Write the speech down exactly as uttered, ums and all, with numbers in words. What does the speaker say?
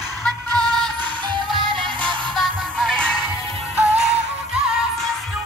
But boys, they wanna have fun. Oh, girls just.